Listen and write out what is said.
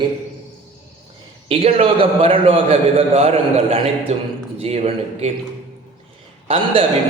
இகலோக பரலோக விவகாரங்கள் அனைத்தும் ஜீவனுக்கு. அந்த.